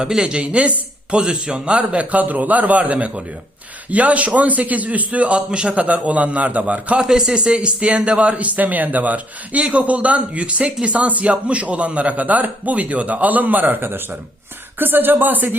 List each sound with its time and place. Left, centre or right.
0.2 s speech: right
1.1 s speech: centre; by 5.4 s right
5.5 s speech: right
5.7 s speech: right
7.0 s speech: centre; by 10.4 s right
10.4 s speech: right